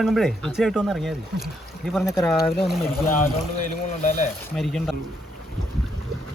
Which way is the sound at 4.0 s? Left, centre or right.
Left.